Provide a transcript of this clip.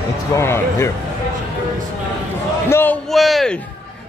What's going on here? No way!